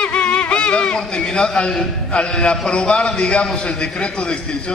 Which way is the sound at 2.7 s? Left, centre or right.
Left.